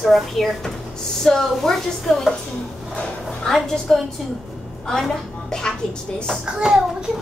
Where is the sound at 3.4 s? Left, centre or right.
Centre.